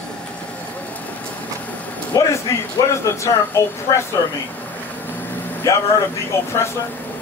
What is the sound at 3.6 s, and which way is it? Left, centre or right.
Speech, left.